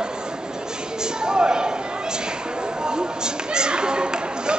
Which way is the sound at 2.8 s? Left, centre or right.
Centre.